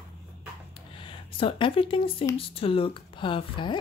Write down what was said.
So everything seems to look perfect.